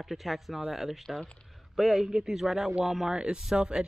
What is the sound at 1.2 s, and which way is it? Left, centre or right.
Speech, left.